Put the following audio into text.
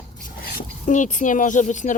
Nic nie może być normalne.